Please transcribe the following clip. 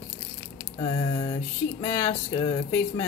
A sheet mask, a face mask.